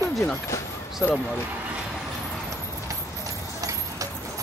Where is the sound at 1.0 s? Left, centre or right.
Left.